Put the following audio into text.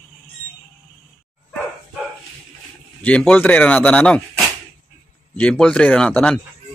GM Poultry ra na tanan nong. GM Poultry ra na tanan.